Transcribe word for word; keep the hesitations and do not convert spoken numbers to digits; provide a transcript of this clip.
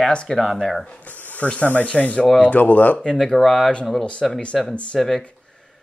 Gasket on there. First time I changed the oil. You doubled up? In the garage in a little seventy-seven Civic.